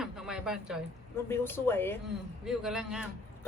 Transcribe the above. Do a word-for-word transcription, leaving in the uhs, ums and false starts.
ทำไมบ้านจอย น้องบิวสวย อืมวิวกำลังงาม